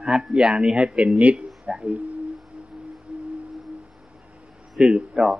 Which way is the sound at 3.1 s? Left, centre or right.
Centre.